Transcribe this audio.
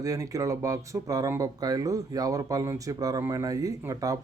15 కిలోల బాక్సు ప్రారంభ కాయలు 50 రూపాయల నుంచి ప్రారంభమైనాయి. ఇంకా టాప్.